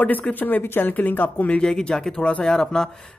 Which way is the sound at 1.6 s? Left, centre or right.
Centre.